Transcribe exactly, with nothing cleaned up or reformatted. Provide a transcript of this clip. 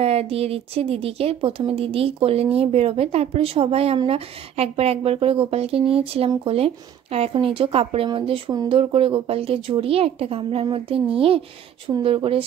দিয়ে দিচ্ছে দিদিকে। প্রথমে দিদি কোলে নিয়ে বেরোবে, তারপরে সবাই আমরা একবার একবার করে গোপালকে নিয়েছিলাম কোলে। আর এখন এই যে কাপড়ের মধ্যে সুন্দর করে গোপালকে জড়িয়ে একটা গামলার মধ্যে নিয়ে সুন্দর করে।